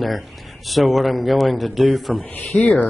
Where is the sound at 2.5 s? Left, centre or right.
Left.